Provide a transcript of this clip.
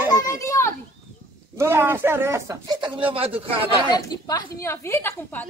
Vem de onde? Não interessa. Eita, que mulher mal educada. De parte de minha vida, compadre.